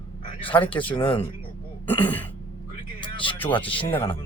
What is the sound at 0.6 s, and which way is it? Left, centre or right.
Speech, left.